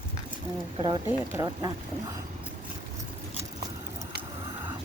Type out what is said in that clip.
ఇక్కడ ఒకటి, ఇక్కడ ఒకటి నాటుకున్నాం.